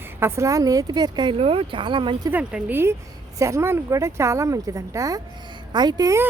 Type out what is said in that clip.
అసలు నేతి బీరకాయలు చాలా మంచిదంటండి, చర్మానికి కూడా చాలా మంచిదంట. అయితే.